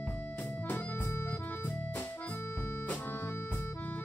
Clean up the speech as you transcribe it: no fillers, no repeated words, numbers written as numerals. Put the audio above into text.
(no speech)